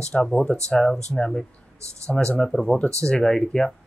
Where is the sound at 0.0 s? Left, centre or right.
Centre.